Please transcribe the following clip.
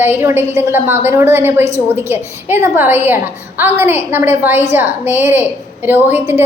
ധൈര്യം ഉണ്ടെങ്കിൽ നിങ്ങളുടെ മകനോട് തന്നെ പോയി ചോദിക്കുക എന്ന് പറയുകയാണ്. അങ്ങനെ നമ്മുടെ വൈജ നേരെ രോഹിത്തിന്റെ